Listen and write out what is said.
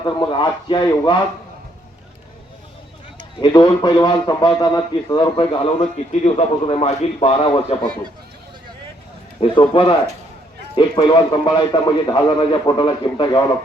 तर मग आजच्या युगात हे दोन पैलवान सांभाळताना 30,000 रुपये घालवणं किती दिवसापासून आहे? मागील 12 वर्षापासून. हे सोपं नाही. एक पैलवान सांभाळायचा म्हणजे 10 जणांच्या पोटाला चिमटा घ्यावा लागतो.